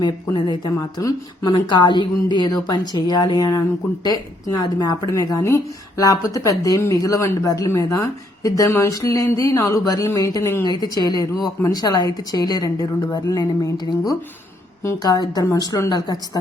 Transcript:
మేపుకునేది అయితే మాత్రం మనం ఖాళీగా ఉండి ఏదో పని చేయాలి అని అనుకుంటే అది మేపడమే కానీ లేకపోతే పెద్ద ఏం మిగలవండి బర్రెల మీద. ఇద్దరు మనుషులు లేనిది 4 బర్రెలు మెయింటైనింగ్ అయితే చేయలేరు. ఒక మనిషి అలా అయితే చేయలేరండి 2 బర్రెలు నేను మెయింటైనింగ్. ఇంకా ఇద్దరు మనుషులు ఉండాలి ఖచ్చితంగా.